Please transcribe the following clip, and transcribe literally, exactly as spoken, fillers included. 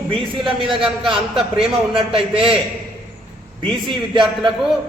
బీసీల మీద కనుక అంత ప్రేమ ఉన్నట్టయితే బీసీ విద్యార్థులకు.